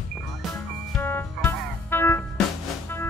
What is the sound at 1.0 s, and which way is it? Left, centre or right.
Music, left.